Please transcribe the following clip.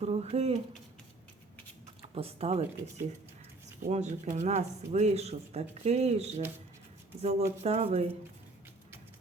Круги, поставити всі спонжики. У нас вийшов такий же золотавий.